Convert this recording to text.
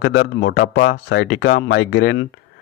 के दर्द, मोटापा, साइटिका, माइग्रेन।